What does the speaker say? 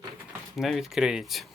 Не відкриється.